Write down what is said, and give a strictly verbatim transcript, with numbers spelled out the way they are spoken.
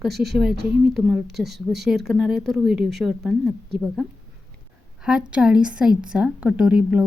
कसे शिवायचे हे मी तुम्हाला तुमच्यासोबत शेअर करणार आहे, तर व्हिडिओ शेवटपर्यंत नक्की बघा. हा चाळीस साईजचा कटोरी ब्लाऊज.